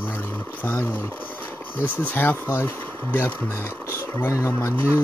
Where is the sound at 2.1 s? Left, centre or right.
Left.